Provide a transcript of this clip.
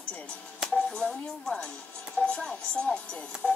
Colonial Run. Track selected.